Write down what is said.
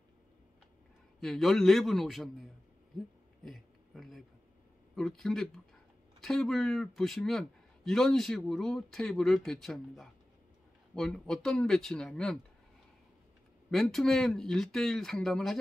예, 14분 오셨네요. 예, 14분. 이렇게 근데 테이블 보시면 이런 식으로 테이블을 배치합니다. 어떤 배치냐면 맨투맨 1대1 상담을 하지.